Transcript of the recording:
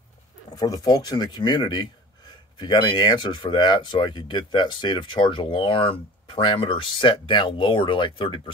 For the folks in the community, if you got any answers for that, so I could get that state of charge alarm parameter set down lower to like 30%.